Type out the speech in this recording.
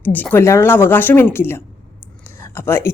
കൊല്ലാനുള്ള അവകാശം എനിക്കില്ല. അപ്പം.